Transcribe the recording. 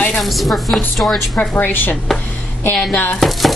Items for food storage preparation. And